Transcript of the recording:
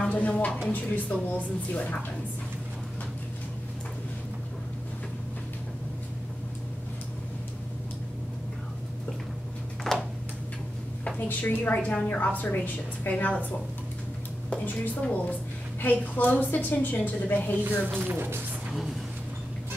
And then we'll introduce the wolves and see what happens. Make sure you write down your observations. Okay, now let's introduce the wolves. Pay close attention to the behavior of the wolves.